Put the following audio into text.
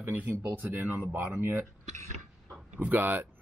Anything bolted in on the bottom yet. We've got